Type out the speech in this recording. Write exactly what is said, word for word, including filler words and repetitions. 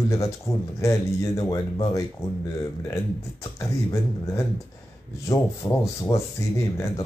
اللي غتكون غالية نوعا ما، غيكون من عند تقريبا من عند جون فرانسوا سيني، من عند.